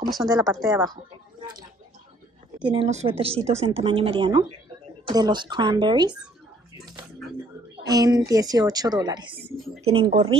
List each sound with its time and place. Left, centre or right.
0.3 s a woman's voice: centre
1.4 s a sound: centre
2.6 s a woman's voice: centre
7.8 s a woman's voice: centre